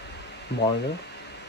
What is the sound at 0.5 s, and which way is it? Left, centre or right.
Speech, left.